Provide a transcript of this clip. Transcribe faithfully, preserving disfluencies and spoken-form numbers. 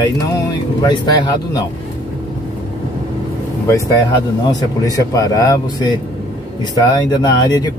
Aí não vai estar errado não. Não vai estar errado não, se a polícia parar, você está ainda na área de